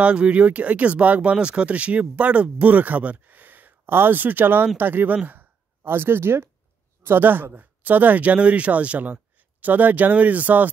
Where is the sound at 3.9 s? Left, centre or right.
Right.